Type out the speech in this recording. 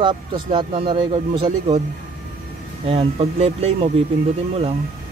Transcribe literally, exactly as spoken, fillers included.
Tapos lahat na na-record mo sa likod. Ayan, pag play-play mo, pipindutin mo lang.